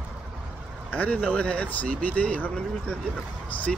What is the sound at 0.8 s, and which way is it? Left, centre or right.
Speech, left.